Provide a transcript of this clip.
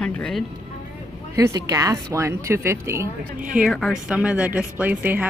100. Here's the gas one, $250. Here are some of the displays they have.